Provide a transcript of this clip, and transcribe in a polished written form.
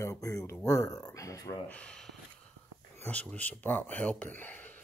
Help heal the world. That's right. That's what it's about, helping.